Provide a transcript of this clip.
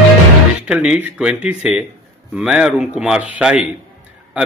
Digital news 20 से मैं अरुण कुमार शाही।